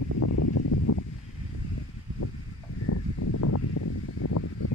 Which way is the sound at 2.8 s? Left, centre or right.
Left.